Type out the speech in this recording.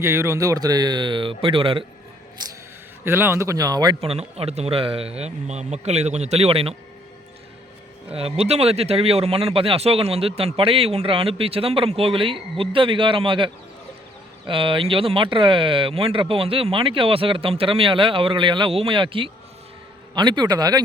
இங்கே இவர் வந்து ஒருத்தர் போயிட்டு வராரு. இதெல்லாம் வந்து கொஞ்சம் அவாய்ட் பண்ணணும். அடுத்த முறை மக்கள் இதை கொஞ்சம் தெளிவடையணும். புத்த மதத்தை தழுவிய ஒரு மன்னன் பார்த்தீங்கன்னா அசோகன் வந்து தன் படையை ஒன்றை அனுப்பி சிதம்பரம் கோவிலை புத்த விகாரமாக இங்கே வந்து மாற்ற முயன்றப்போ வந்து மாணிக்க வாசகர் தம் திறமையால் அவர்களை எல்லாம் ஊமையாக்கி அனுப்பிவிட்டதாக.